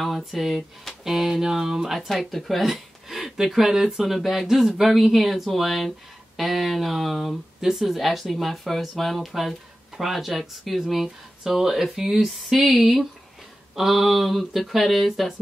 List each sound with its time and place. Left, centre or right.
0.0 s speech: centre
2.0 s speech: centre